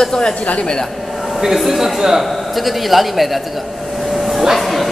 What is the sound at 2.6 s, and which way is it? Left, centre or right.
Speech, centre.